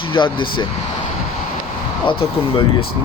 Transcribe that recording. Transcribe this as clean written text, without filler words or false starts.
Caddesi. Atakum bölgesinde.